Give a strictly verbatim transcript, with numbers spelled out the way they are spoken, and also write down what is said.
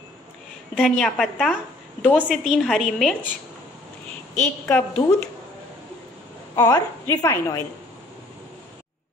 धनिया पत्ता, दो से तीन हरी मिर्च, एक कप दूध और रिफाइन ऑयल।